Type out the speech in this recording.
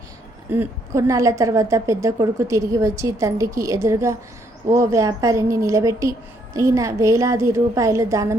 కొన్నాళ్ళ తర్వాత పెద్ద కొడుకు తిరిగి వచ్చి తండ్రికి ఎదురుగా ఓ వ్యాపారిని నిలబెట్టి, ఈయన వేలాది రూపాయలు దానం.